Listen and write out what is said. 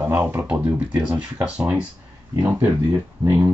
Canal para poder obter as notificações e não perder nenhum.